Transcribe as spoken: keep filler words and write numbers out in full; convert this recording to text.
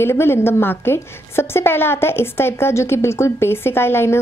Available in the market. सबसे पहला आता है इस टाइप का, जो कि बिल्कुल बेसिक आईलाइनर।